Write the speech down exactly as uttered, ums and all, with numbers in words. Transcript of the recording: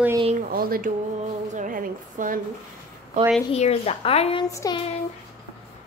All the dolls are having fun. Over here is the iron stand.